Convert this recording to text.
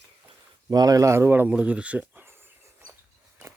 வாழையெல்லாம் அறுவடை முடிஞ்சிருச்சு.